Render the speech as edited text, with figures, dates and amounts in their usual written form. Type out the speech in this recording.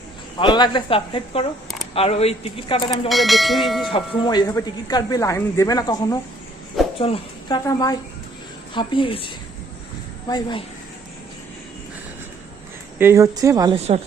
ভালো লাগলে সাবস্ক্রাইব করো। আর ওই টিকিট কাটাতে আমি তোমাদের দেখিয়ে দিয়েছি, সবসময় এভাবে টিকিট কাটবে, লাইন দেবে না কখনো। চলো টাটা বাই, হাঁপিয়ে গেছি, বাই বাই। এই হচ্ছে বালেশ্বর।